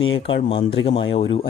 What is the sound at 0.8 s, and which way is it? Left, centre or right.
Speech, left.